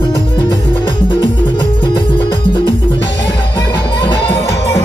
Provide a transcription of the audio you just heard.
(no speech)